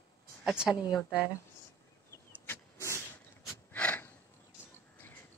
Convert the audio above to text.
अच्छा नहीं होता है।